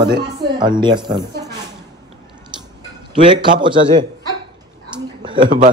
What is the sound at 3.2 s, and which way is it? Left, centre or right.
Speech, centre.